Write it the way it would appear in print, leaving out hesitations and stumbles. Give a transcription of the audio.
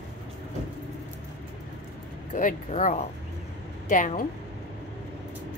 Good girl. Down.